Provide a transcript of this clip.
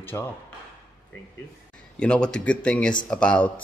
Job. Thank you. You know what the good thing is about